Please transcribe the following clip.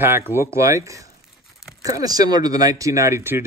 Pack look like. Kind of similar to the 1992